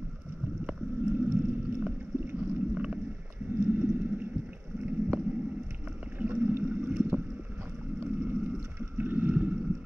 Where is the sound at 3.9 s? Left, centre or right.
Right.